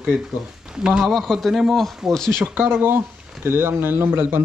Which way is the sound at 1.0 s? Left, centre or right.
Centre.